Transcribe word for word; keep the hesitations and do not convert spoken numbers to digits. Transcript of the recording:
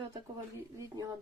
Такого літнього.